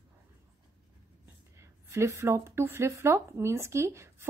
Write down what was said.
Flip flop to flip flop means कि।